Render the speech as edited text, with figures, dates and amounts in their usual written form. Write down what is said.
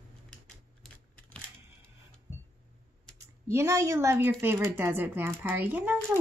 You know you love your favorite desert vampire. You know you